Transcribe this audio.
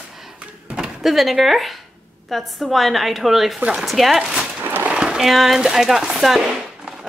The vinegar. That's the one I totally forgot to get. And I got some